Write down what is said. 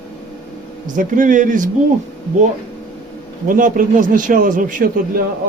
Закрив я різьбу, бо вона предназначалась взагалі для.